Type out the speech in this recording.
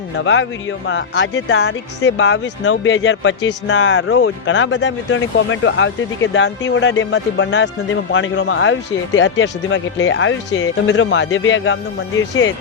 નવા વિડીયોમાં. આજે તારીખ છે 22/9/2025ના રોજ ઘણા બધા મિત્રોની કોમેન્ટો આવતી હતી કે દાંતીવાડા ડેમમાંથી બનાસ નદીમાં પાણી છોડવામાં આવ્યું છે, તે અત્યાર સુધીમાં કેટલે આવ્યું છે? તો મિત્રો, મહાદેવિયા ગામનું મંદિર છે.